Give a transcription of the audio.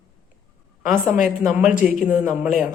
ആ സമയത്ത് നമ്മൾ ജയിക്കുന്നത് നമ്മളെയാണ്.